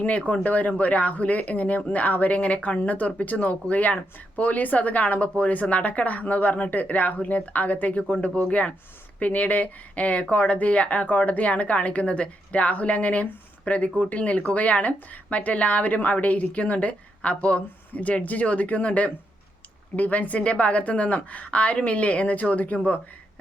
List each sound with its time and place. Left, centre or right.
0.0 s speech: left